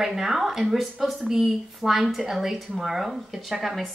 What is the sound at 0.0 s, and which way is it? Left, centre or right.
A woman's voice, centre.